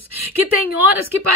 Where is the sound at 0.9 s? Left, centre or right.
Right.